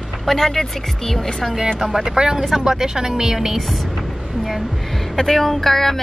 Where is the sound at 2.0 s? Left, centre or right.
Right; by 3.8 s centre.